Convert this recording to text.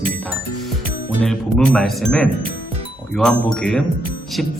오늘 본문 말씀은 요한복음